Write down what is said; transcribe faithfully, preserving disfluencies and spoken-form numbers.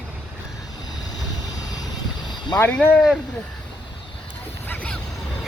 मारी नाही.